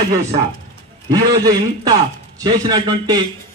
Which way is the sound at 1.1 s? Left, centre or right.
Centre.